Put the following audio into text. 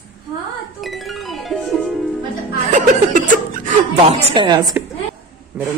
हाँ तो मतलब भाग जा यहाँ से। मेरा।